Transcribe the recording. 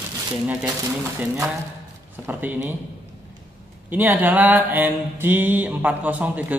Mesinnya guys, ini mesinnya seperti ini. Ini adalah MD 4033.